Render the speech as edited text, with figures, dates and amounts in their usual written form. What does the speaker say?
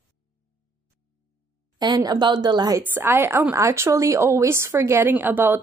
And about the lights, I am actually always forgetting about